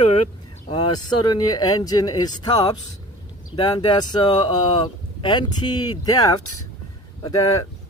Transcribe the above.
Suddenly engine is stops, then there's a anti-theft that.